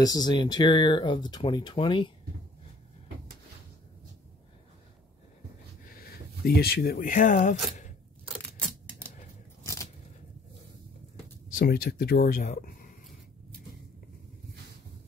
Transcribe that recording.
This is the interior of the 2020. The issue that we have, somebody took the drawers out.